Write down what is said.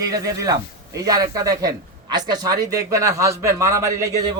এটা দিয়ে দিলাম। এই যে আরেকটা দেখেন, আজকে শাড়ি দেখবেন আর হাসবেন, মারামারি লেগে যাবো।